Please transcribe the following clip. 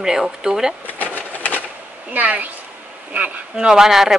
Octubre. No hay nada. No van a